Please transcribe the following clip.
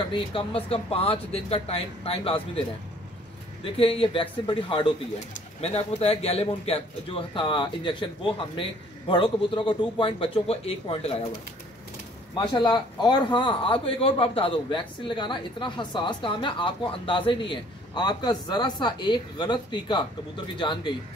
करनी है, कम से कम 5 दिन का टाइम लाजमी देना है। देखिए ये वैक्सीन बड़ी हार्ड होती है। मैंने आपको बताया गैलेमोन कैप जो था इंजेक्शन, वो हमने बड़ों कबूतरों को 2 पॉइंट, बच्चों को 1 पॉइंट लगाया हुआ है माशाल्लाह। और हाँ, आपको एक और बात बता दूं, वैक्सीन लगाना इतना हसास काम है, आपको अंदाजा ही नहीं है। आपका जरा सा एक गलत टीका कबूतर की जान गई।